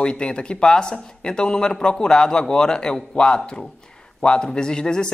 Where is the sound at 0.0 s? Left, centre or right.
Centre.